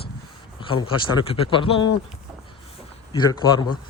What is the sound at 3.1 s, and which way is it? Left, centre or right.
Speech, centre.